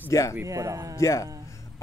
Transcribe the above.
That we put on. Yeah.